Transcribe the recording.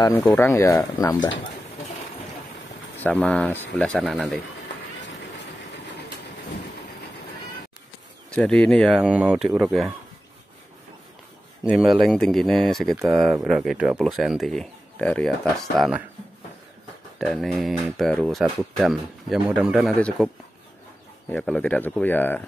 Kurang ya nambah sama sebelah sana nanti. Jadi ini yang mau diuruk ya. Ini meleng tingginya sekitar berapa, 20 cm dari atas tanah. Dan ini baru satu dam. Ya mudah-mudahan nanti cukup. Ya kalau tidak cukup ya.